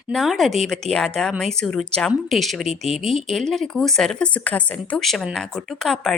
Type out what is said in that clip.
ನಾಡ ದೇವತೆಯಾದ ಮೈಸೂರು ಚಾಮುಂಡೇಶ್ವರಿ ದೇವಿ ಎಲ್ಲರಿಗೂ ಸರ್ವಸುಖ ಸಂತೋಷವನ್ನು ಕೊಟ್ಟು ಕಾಪಾಡಲಿ.